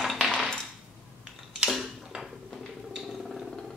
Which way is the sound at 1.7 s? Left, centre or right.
Centre.